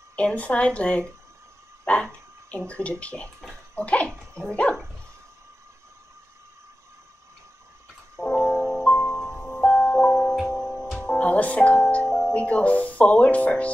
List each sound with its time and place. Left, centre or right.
0.1 s speech: left
2.5 s speech: centre
8.2 s music: centre
9.6 s music: left
11.1 s speech: left